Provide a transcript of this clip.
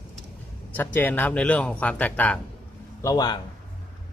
ชัดเจนนะครับในเรื่องของความแตกต่าง ระหว่าง